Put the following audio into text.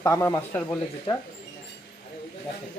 তামা মাস্টার বলে যেটা, দেখেন।